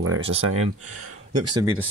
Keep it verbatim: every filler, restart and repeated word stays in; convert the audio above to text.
Whether it's the same. Looks to be the